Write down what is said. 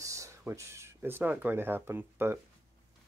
Which is not going to happen, but.